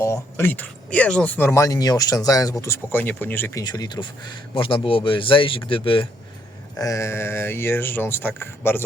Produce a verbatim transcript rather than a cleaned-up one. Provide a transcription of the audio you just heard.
litr. Jeżdżąc normalnie, nie oszczędzając, bo tu spokojnie poniżej pięciu litrów można byłoby zejść, gdyby e, jeżdżąc tak bardzo.